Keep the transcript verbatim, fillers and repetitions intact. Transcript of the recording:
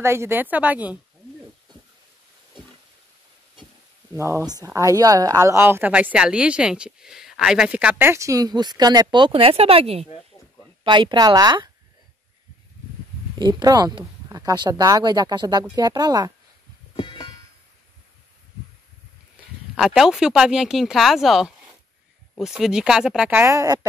Daí de dentro, seu Baguinho? Nossa, aí ó, a, a horta vai ser ali, gente. Aí vai ficar pertinho. Os canos é pouco, né, seu Baguinho? É pouco cano. Pra ir pra lá. E pronto. A caixa d'água, e da caixa d'água que vai pra lá. Até o fio pra vir aqui em casa, ó. Os fios de casa pra cá é perto.